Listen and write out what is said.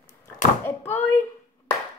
E poi.